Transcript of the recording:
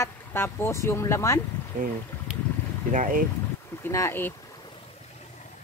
Tapos yung laman. Tinae. Yung tinae.